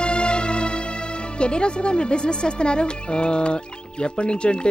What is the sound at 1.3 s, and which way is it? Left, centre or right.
Speech, left.